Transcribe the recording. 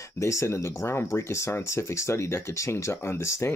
They said in the groundbreaking scientific study that could change our understanding.